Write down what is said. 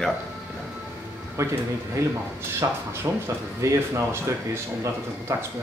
Ja. Word je er niet helemaal zat van soms, dat het weer van alles stuk is omdat het een contact